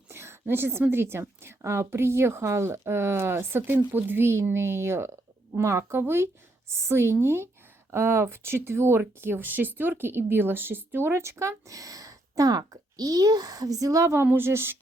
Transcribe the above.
Значит, смотрите, приехал сатин подвійний маковий, синий, в четверке, в шестерке и біла шестерочка. Так, и взяла вам уже.